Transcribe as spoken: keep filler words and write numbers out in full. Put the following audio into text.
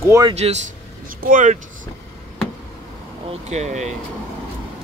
Gorgeous. It's gorgeous. Okay.